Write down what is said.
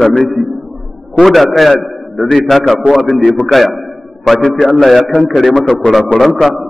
Same shi ko da kaya da zai taka ko abin da ya fi kaya, face sai Allah ya kankare masa kurakuransa.